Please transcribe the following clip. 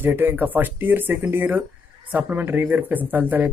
Date. ఇంకా first year, second year supplement reverification ఫలితాలు.